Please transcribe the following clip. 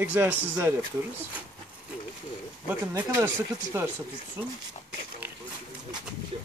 Egzersizler yapıyoruz. Bakın ne kadar sıkı tutarsa tutsun.